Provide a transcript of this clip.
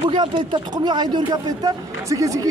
Bo'lgan paytda tuxumga haydorgan paytda sekin-sekin.